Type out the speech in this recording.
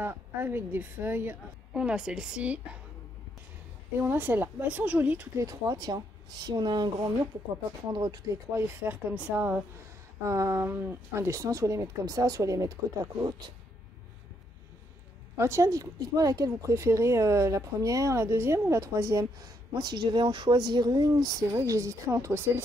Avec des feuilles. On a celle-ci. Et on a celle-là. Bah, elles sont jolies toutes les trois, tiens. Si on a un grand mur, pourquoi pas prendre toutes les trois et faire comme ça un dessin, soit les mettre comme ça, soit les mettre côte à côte. Ah tiens, dites-moi laquelle vous préférez, la première, la deuxième ou la troisième. Moi, si je devais en choisir une, c'est vrai que j'hésiterais entre celle-ci.